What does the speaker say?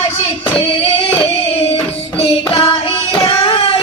ആശിച്ച്. ലിഖാഇലായി.